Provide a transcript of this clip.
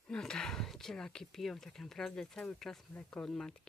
No to cielaki piją tak naprawdę cały czas mleko od matki.